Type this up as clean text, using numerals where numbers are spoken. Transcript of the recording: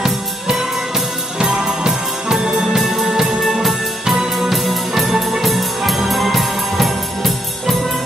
(no speech)